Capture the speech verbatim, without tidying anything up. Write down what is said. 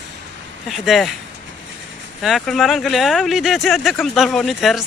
حداه. ها كل مرة نقول يا وليداتي عندكم ضربوني تهرس.